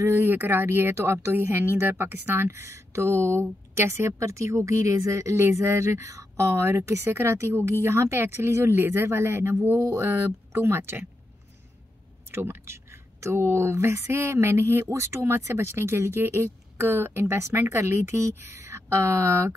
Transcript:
ये करा रही है, तो अब तो ये है नहीं इधर पाकिस्तान, तो कैसे अब करती होगी लेज़र और किससे कराती होगी। यहाँ पे एक्चुअली जो लेज़र वाला है ना वो टू मच है, टू मच। तो वैसे मैंने उस टू मच से बचने के लिए एक इन्वेस्टमेंट कर ली थी।